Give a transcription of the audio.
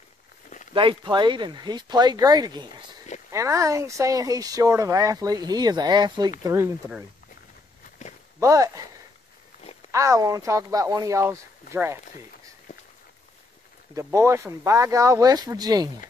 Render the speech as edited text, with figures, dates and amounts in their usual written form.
They've played, and he's played great against. And I ain't saying he's short of an athlete. He is an athlete through and through. But I want to talk about one of y'all's draft picks. The boy from by God, West Virginia.